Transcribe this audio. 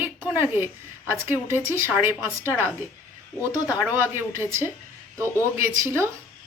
অনেকক্ষণ আগে, আজকে উঠেছি 5:30টার আগে, ও তো তারও আগে উঠেছে। তো ও গেছিল।